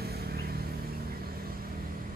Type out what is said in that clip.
(no speech)